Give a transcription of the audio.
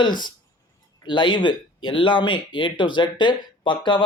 Live எல்லாமே A to Z பக்காவாக.